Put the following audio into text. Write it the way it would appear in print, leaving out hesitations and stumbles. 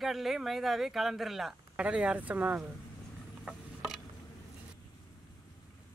கடலையும் மைதாவையும் கலந்துடலாம். கடலை அரைச்ச மாவு.